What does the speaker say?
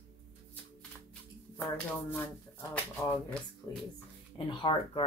Virgo month of August, please. And heart guard.